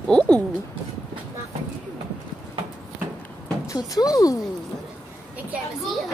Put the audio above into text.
Ooh. Tutu.